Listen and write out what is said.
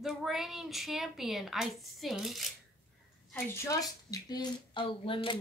The reigning champion, I think, has just been eliminated.